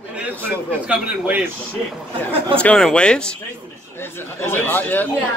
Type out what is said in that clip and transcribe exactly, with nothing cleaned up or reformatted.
It is, but it's coming in waves. It's coming in waves? Is it, is it hot yet? Yeah.